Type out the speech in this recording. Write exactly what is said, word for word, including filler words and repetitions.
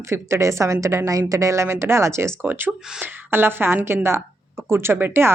Fifth day, seventh day, ninth day, eleventh day అలా చేసుకోవచ్చు. అలా ఫ్యాన్ కింద కూర్చోబెట్టి.